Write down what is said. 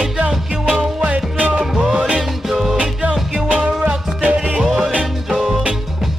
The donkey want white rum, hold him Joe. The donkey want rock steady, hold him Joe.